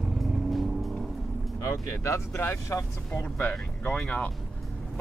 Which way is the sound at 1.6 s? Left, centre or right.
Left.